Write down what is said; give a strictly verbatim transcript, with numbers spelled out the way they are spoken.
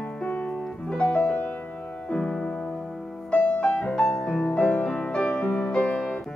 (no speech)